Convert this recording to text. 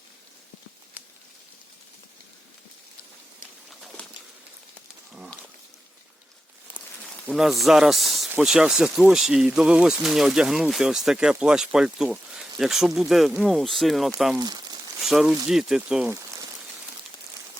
У нас зараз почався дощ і довелось мені одягнути ось таке плащ-пальто. Якщо буде, ну, сильно там шарудіти, то.